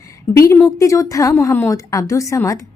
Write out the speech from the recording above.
বীর মুক্তিযোদ্ধা মোহাম্মদ আব্দুস সামাদ।